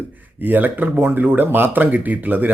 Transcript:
ഈ ഇലക്ട്രൽ ബോണ്ടിലൂടെ മാത്രം കിട്ടിയിട്ടുള്ളത്.